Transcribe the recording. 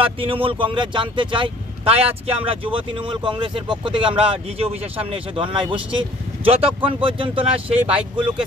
তৃণমূল কংগ্রেস জানতে চাই। তাই আজকে আমরা যুব তৃণমূল কংগ্রেসের পক্ষ থেকে আমরা ডিজি অফিসের সামনে এসে ধর্নায় বসছি, যতক্ষণ পর্যন্ত না সেই বাইকগুলোকে।